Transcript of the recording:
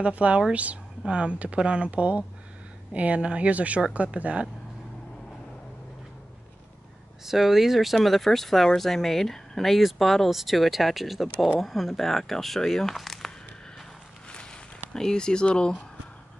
The flowers to put on a pole, and here's a short clip of that. So these are some of the first flowers I made, and I used bottles to attach it to the pole on the back. I'll show you. I use these little